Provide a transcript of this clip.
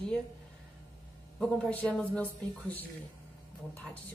Vou compartilhando os meus picos de vontade de